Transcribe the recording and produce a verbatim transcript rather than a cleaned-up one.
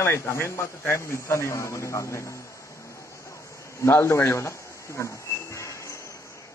नहीं था, मेन बात टाइम मिलता नहीं हम लोग को निकालने का। डाल दूंगा ये वाला, ठीक है ना।